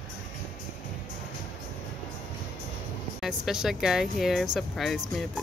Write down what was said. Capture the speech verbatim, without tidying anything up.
My special guy here surprised me with